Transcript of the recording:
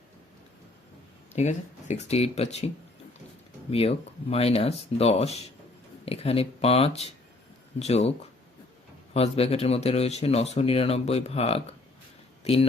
ঠিক আছে, 68 পাচ্ছি, বিয়োগ মাইনাস 10, এখানে 5 যোগ ফার্স্ট ব্র্যাকেটের মধ্যে রয়েছে 999 ভাগ 3।